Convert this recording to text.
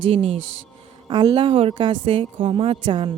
জিনিস। আল্লাহর কাছে ক্ষমা চান।